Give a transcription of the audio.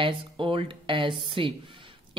As old as she.